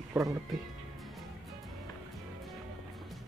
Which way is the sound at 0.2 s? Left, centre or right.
Centre.